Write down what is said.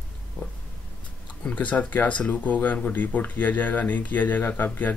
और उनके साथ क्या सलूक होगा, उनको डिपोर्ट किया जाएगा नहीं किया जाएगा, कब किया।